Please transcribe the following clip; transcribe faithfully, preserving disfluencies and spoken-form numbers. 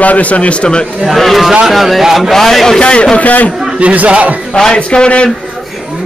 Like this on your stomach. Use that. Right, okay, okay. Use that. Alright, it's going in.